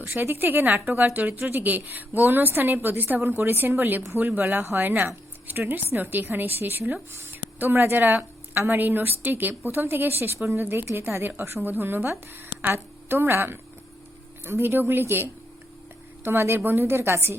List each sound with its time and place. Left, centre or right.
0.0 s a woman's voice: right